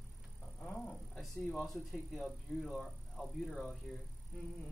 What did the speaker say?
Oh. I see you also take the albuterol here. Mm-hmm.